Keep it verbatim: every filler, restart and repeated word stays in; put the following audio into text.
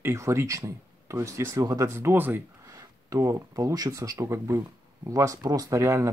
эйфоричный. То есть, если угадать с дозой, то получится, что как бы вас просто реально